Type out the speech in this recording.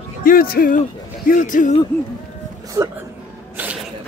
YouTube. YouTube.